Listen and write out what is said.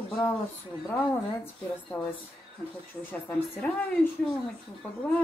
Убрала, все убрала, да, теперь осталось, хочу, сейчас там стираю еще, хочу погладить.